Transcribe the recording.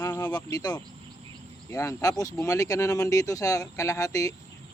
Hahawak dito. Yan. Tapos bumalik ka na naman dito sa kalahati.